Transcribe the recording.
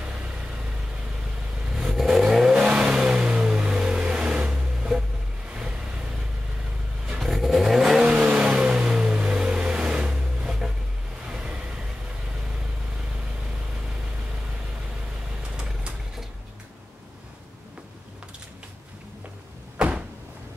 (no speech)